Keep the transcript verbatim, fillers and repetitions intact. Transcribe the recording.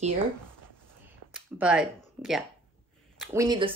Here. But yeah, we need the